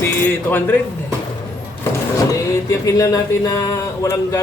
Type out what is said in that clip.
200. Tiyakin lang natin na walang